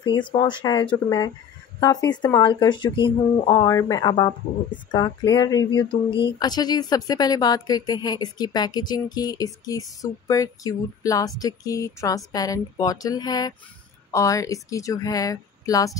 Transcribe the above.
Face wash है जो कि मैं काफ़ी इस्तेमाल कर चुकी हूँ और मैं अब आपको इसका क्लियर रिव्यू दूंगी। अच्छा जी, सबसे पहले बात करते हैं इसकी पैकेजिंग की। इसकी super cute plastic की ट्रांसपेरेंट बॉटल है और इसकी जो है प्लास्टिक।